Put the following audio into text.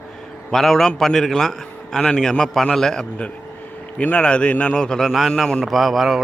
வர விடாமல் பண்ணியிருக்கலாம், ஆனால் நீங்கள் அம்மா பண்ணலை அப்படின்றாரு. என்னடா இது என்னன்னு சொல்கிறேன், நான் என்ன பண்ணப்பா, வர.